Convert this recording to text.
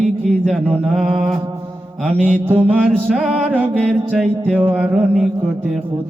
কি জানো না? আমি তোমার শাহরগের চাইতেও আরো নিকটে।